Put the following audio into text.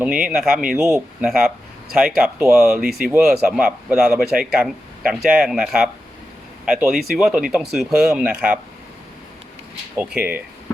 ตรงนี้นะครับมีรูปนะครับใช้กับตัว receiver สำหรับเวลาเราไปใช้กลางแจ้งนะครับ ไอตัว receiver ตัวนี้ต้องซื้อเพิ่มนะครับ โอเค